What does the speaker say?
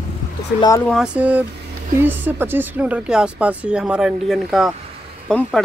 तो फ़िलहाल वहाँ से 30 से 25 किलोमीटर के आसपास ये हमारा इंडियन का पंप।